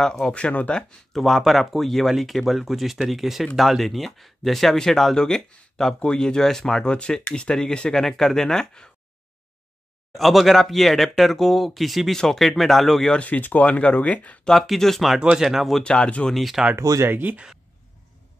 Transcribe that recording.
Option होता है, तो वहाँ पर आपको ये वाली केबल कुछ इस तरीके से डाल देनी है। जैसे आप इसे डाल दोगे तो आपको ये जो है स्मार्ट वॉच से इस तरीके से कनेक्ट कर देना है। अब अगर आप ये एडेप्टर को किसी भी सॉकेट में डालोगे और स्विच को ऑन करोगे तो आपकी जो स्मार्ट वॉच है ना वो चार्ज होनी स्टार्ट हो जाएगी।